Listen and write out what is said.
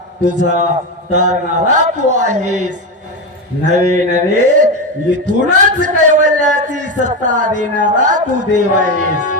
तुझा तारणारा तू आहेस. नवे नवे इथूनच कैवल्याची सत्ता देणारा तू देव आहेस.